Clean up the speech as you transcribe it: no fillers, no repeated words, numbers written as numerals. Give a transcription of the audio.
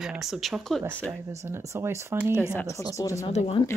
Packs of chocolate leftovers, and it's always funny how the sausages another one.